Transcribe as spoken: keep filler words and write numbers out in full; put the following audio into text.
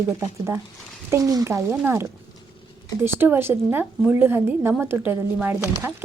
ಗೊತ್ತಾಗ್ತದಾ? ತೆಂಗಿನಕಾಯಿಯ ನಾರು. ಅದೆಷ್ಟೋ ವರ್ಷದಿಂದ ಮುಳ್ಳು ಹಂದಿ ನಮ್ಮ ತೋಟದಲ್ಲಿ ಮಾಡಿದಂತಹ.